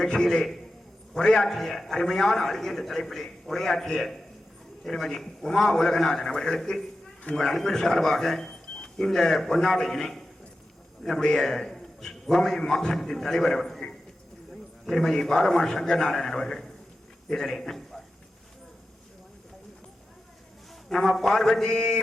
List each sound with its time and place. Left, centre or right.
0.0 s a man's voice: centre
20.9 s a man's voice: centre